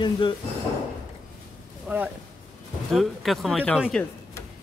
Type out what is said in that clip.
De voilà. De 95. 95.